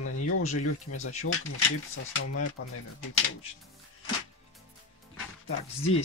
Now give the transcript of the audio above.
На нее уже легкими защелками крепится основная панель регулировочная. Так, здесь.